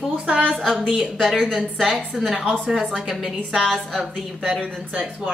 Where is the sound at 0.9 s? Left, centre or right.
Centre.